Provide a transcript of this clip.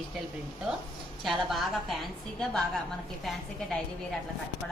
Digital ప్రింట్తో చాలా బాగా ఫ్యాన్సీగా, బాగా మనకి ఫ్యాన్సీగా డైలీ వేర్ అట్లా కట్టుకోవడానికి.